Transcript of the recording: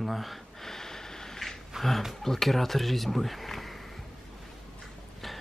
На блокиратор резьбы.